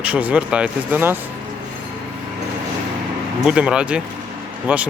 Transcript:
Так що звертайтесь до нас. Будемо раді вашим.